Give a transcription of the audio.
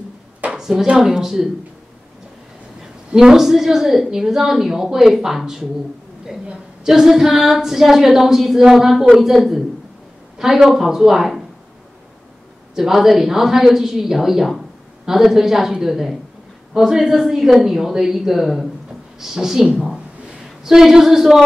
什么叫牛虱？牛虱就是你们知道牛会反刍，就是它吃下去的东西之后，它过一阵子，它又跑出来，嘴巴这里，然后它又继续咬一咬，然后再吞下去，对不对？哦，所以这是一个牛的一个习性哦。所以就是说。